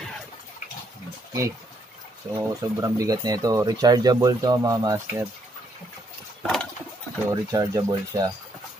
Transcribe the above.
Okay. So, sobrang bigat na ito. Rechargeable to, mga master. So, rechargeable siya.